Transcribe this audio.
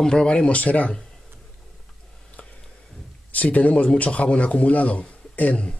Comprobaremos será si tenemos mucho jabón acumulado en